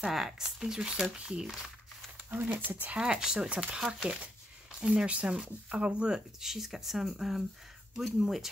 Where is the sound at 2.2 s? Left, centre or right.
Right.